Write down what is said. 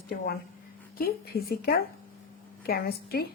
1 কি? Physical chemistry.